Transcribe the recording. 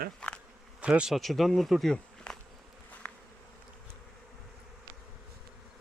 Ters açıdan mı duruyor?